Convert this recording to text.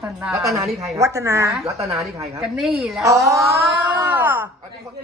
รัตนานี่ใครครับ วัฒนา รัตนานี่ใครครับ กันนี่แหละ อ๋อ อันนี้คน